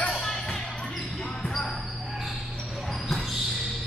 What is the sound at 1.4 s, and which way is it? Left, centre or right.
Basketball bounce, centre.